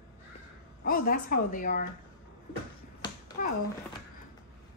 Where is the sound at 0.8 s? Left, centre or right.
Left.